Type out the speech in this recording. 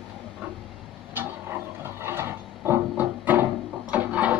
(no speech)